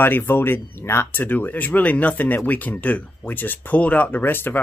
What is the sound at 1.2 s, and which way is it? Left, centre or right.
Speech, left.